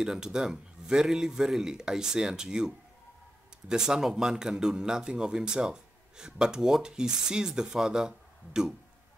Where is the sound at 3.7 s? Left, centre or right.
Centre.